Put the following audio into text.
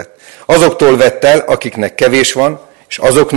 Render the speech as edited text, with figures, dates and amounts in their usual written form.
Azoktól vett el, akiknek kevés van, és azoknak,